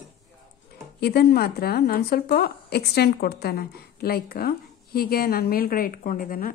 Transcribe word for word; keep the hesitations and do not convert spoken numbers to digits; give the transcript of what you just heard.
ಇದನ್ನು ಮಾತ್ರ ನಾನು ಸ್ವಲ್ಪ ಎಕ್ಸ್ಟೆಂಡ್ ಕೊಡ್ತೇನೆ. ಲೈಕ್ ಹೀಗೆ ನಾನು ಮೇಲ್ಗಡೆ ಇಟ್ಕೊಂಡಿದ್ದೇನೆ.